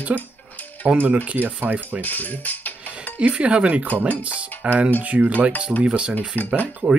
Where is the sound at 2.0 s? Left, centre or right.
Left.